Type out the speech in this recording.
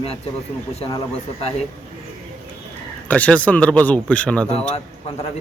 मी आजच्यापासून उपोषणाला बसत आहे. कशा संदर्भाचं उपोषण आहे तुमचं? गावात 15-20.